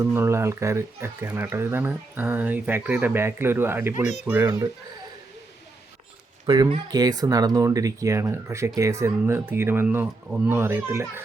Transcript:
നിന്നുള്ള ആൾക്കാർ ഒക്കെയാണ് കേട്ടോ. ഇതാണ് ഈ ഫാക്ടറിയുടെ ബാക്കിലൊരു അടിപൊളി പുഴയുണ്ട്. ഇപ്പോഴും കേസ് നടന്നുകൊണ്ടിരിക്കുകയാണ്. പക്ഷേ കേസ് എന്ന് തീരുമെന്നോ ഒന്നും അറിയത്തില്ല.